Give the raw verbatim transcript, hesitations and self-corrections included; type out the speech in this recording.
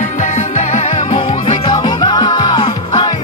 Не, не, музика луна. Ай.